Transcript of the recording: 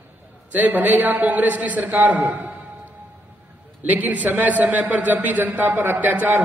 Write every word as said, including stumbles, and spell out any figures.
चाहे भले यहां कांग्रेस की सरकार हो, लेकिन समय समय पर जब भी जनता पर अत्याचार।